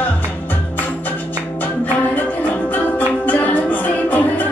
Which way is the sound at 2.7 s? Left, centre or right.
Left.